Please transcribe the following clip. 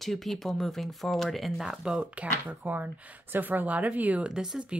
Two people moving forward in that boat, Capricorn. So for a lot of you, this is beautiful.